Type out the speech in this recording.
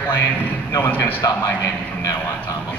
Airplane. No one's going to stop my game from now on, Tom.